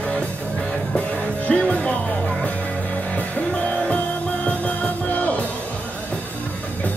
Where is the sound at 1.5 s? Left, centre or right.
Left.